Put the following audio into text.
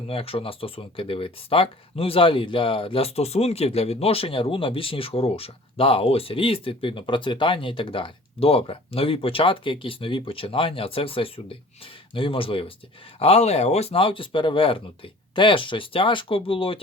Ну, якщо на стосунки дивитись, так? Ну і взагалі для стосунків, для відношення руна більш ніж хороша. Да, ось ріст, відповідно, процвітання і так далі. Добре, нові початки, якісь нові починання, це все сюди. Нові можливості. Але ось Наутіс перевернутий. Теж щось тяжко було.